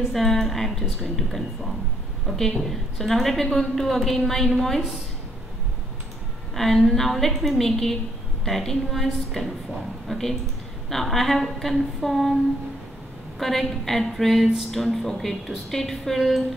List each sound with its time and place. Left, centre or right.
0.1 s a woman's voice: centre
6.5 s a woman's voice: centre
13.4 s a woman's voice: centre